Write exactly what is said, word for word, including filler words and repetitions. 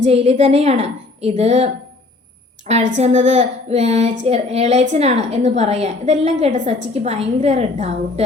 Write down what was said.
ജയിലിൽ തന്നെയാണ്, ഇത് അഴിച്ചെന്നത് ഇളയച്ചനാണ് എന്ന് പറയാ. ഇതെല്ലാം കേട്ട സച്ചിക്ക് ഭയങ്കര ഡൗട്ട്.